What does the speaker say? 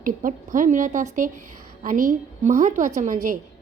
तिप्पट फळ मिळत असते. आणि महत्त्वाचं म्हणजे.